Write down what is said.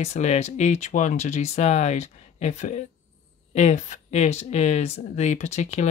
Isolate each one to decide if it is the particular